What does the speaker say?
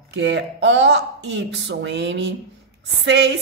Que é OYM 6.